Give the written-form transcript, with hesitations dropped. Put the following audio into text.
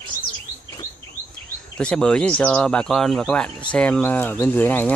Tôi sẽ bới cho bà con và các bạn xem ở bên dưới này nhé.